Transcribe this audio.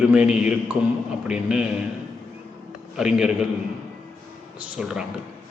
திருமேனி இருக்கும் அப்படின்னு அறிஞர்கள் சொல்கிறாங்க.